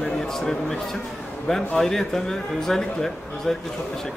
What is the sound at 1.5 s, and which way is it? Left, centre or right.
Speech, centre.